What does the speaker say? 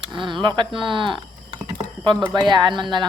Bakit mo pababayaan man na lang?